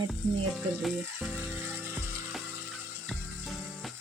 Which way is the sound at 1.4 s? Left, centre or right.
Right.